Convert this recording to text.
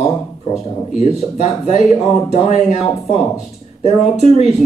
Crossed out, is that they are dying out fast. There are two reasons.